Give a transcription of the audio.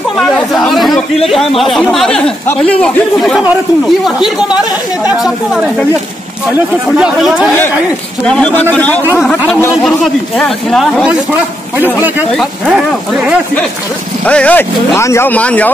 वकील क्या है मारे हैं? पहले वकील को कैसे मारे तुम लोग? वकील को मारे हैं, नेता सबको मारे हैं। चलिए पहले उसको छोड़िए, पहले छोड़िए, पहले छोड़ा, पहले छोड़ा। मान जाओ, मान जाओ।